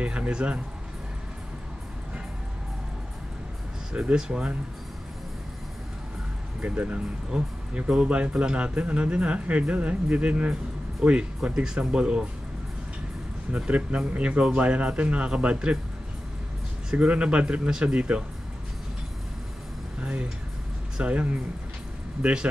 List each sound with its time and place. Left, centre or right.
0.0 s speech: right
3.9 s speech: centre
6.6 s speech: right
13.7 s speech: right
16.9 s speech: right
20.0 s speech: right